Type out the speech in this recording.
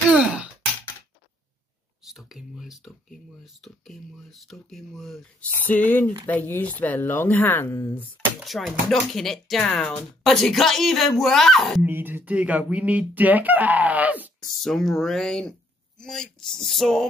Ugh. Stop getting worse, stop getting worse, stop getting worse, stop getting worse. Soon they used their long hands to try knocking it down. But it got even worse! We need a digger, we need diggers! Some rain might solve.